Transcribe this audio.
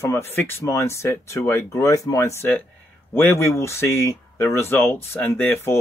From a fixed mindset to a growth mindset, where we will see the results and therefore